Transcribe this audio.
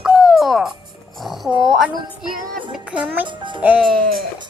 ก็ ขออนุญาตนะคะไม่